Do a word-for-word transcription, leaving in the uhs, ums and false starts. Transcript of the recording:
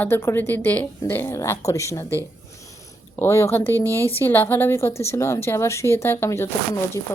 আদর করে দিই, দে দে, রাগ করিস না, দে। ওই ওখান থেকে নিয়ে এসেছি, লাফালাফি করতেছিল। আমি আবার শুয়ে থাক, আমি যতক্ষণ অজিফা।